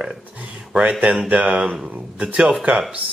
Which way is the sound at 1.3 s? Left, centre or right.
Right.